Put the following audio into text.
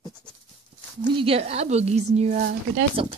You got eye boogies in your eye, but that's okay.